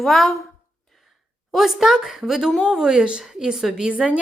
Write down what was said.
Ось так видумовуєш і собі заняття.